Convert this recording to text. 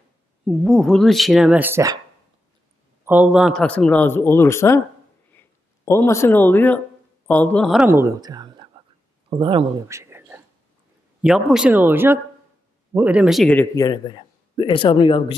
Bu hududu çiğnemezse, Allah'ın taksim razı olursa, olmasa ne oluyor? Aldığın haram oluyor muhtemelen. Bak. Allah haram oluyor bu şekilde. Yapmışsa ne olacak? Bu ödemesi gerekiyor yerine böyle. Bu hesabını yap.